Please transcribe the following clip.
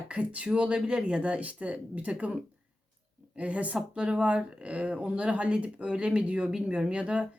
Kaçıyor olabilir ya da işte bir takım hesapları var. Onları halledip öyle mi diyor bilmiyorum. Ya da